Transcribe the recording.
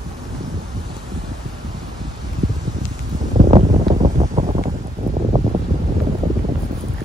(no speech)